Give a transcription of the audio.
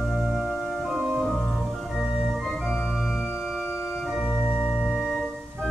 (no speech)